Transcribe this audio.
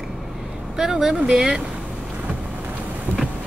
But a little bit.